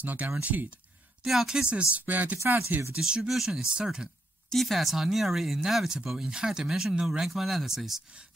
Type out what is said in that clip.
Not guaranteed. There are cases where defective distribution is certain. Defects are nearly inevitable in high-dimensional rank-1 lattices.